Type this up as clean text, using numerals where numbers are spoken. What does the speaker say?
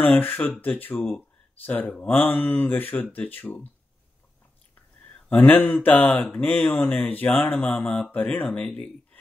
શુદ્ધ છું, સર્વાંગ શુદ્ધ છું. અનંતા જ્ઞેયોને જાણવામાં પરિણમેલી.